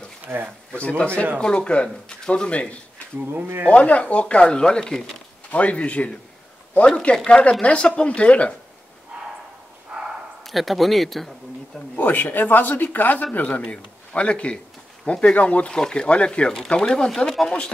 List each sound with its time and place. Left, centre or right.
0.2 s a sound: right
0.7 s speech: left
5.5 s speech: left
7.2 s speech: centre
9.1 s bow-wow: right
9.9 s a sound: centre
10.4 s speech: centre
11.9 s speech: left
13.6 s a man's voice: left